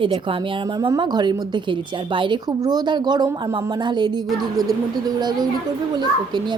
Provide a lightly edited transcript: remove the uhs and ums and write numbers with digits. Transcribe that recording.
এই দেখো আমি আর আমার মাম্মা ঘরের মধ্যে খেলছি, আর বাইরে খুব রোদ আর গরম, আর মাম্মা না হলে এদিক ওদিক রোদের মধ্যে দৌড়াদৌড়ি করবে বলে ওকে নিয়ে।